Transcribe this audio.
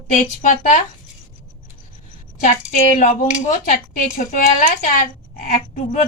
তেজপাতা, 4টে লবঙ্গ, 4টে ছোটো এলাচ আর এক টুকরো।